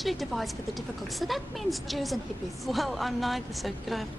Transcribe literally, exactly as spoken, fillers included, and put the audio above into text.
Devised for the difficult, so that means Jews and hippies. Well, I'm neither, so could I have